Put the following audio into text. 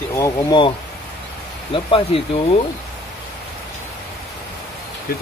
Orang rumah. Lepas itu kita